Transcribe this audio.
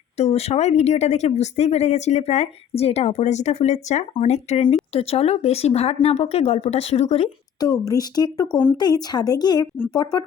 তো সবাই ভিডিওটা দেখে বুঝতেই পেরে গেছিলে প্রায় যে এটা অপরাজিতা ফুলের চা, অনেক ট্রেন্ডিং। তো চলো বেশি ভাট না বকে গল্পটা শুরু করি। তো বৃষ্টি একটু কমতেই ছাদে গিয়ে পটপট।